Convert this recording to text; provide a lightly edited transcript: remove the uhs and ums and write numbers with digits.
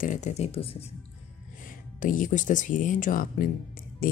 रहते थे एक दूसरे से। तो ये कुछ तस्वीरें हैं जो आपने।